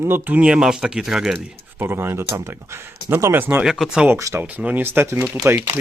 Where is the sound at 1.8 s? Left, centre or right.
Right.